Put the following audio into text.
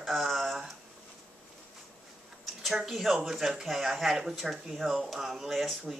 Turkey Hill was okay. I had it with Turkey Hill last week.